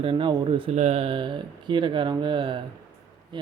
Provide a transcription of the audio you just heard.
ஒரு சில கீரைக்காரவங்க.